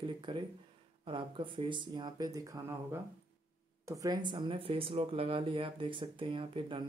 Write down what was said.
Click करें और आपका फेस यहाँ पे दिखाना होगा। तो फ्रेंड्स हमने फेस लॉक लगा लिया है, आप देख सकते हैं यहाँ पे डन।